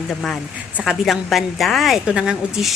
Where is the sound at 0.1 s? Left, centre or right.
Centre.